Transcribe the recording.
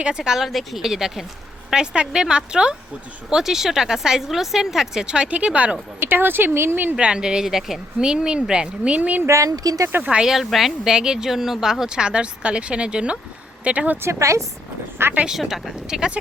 ঠিক আছে, কালার দেখি। এই যে দেখেন, প্রাইস থাকবে মাত্র 2500 টাকা। সাইজগুলো সেম থাকছে 6 থেকে 12। এটা হচ্ছে মিনমিন ব্র্যান্ডের, এই যে দেখেন মিনমিন ব্র্যান্ড। মিনমিন ব্র্যান্ড কিন্তু একটা ভাইরাল ব্র্যান্ড ব্যাগের জন্য বা হচ্ছে আদার্স কালেকশনের জন্য। তো এটা হচ্ছে প্রাইস 2800 টাকা, ঠিক আছে।